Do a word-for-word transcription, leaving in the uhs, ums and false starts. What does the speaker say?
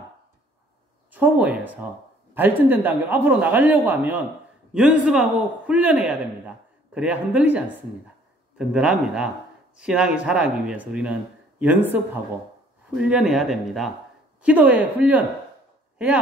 초보에서 발전된 단계로 앞으로 나가려고 하면 연습하고 훈련해야 됩니다. 그래야 흔들리지 않습니다. 든든합니다. 신앙이 자라기 위해서 우리는 연습하고 훈련해야 됩니다. 기도의 훈련. 해야.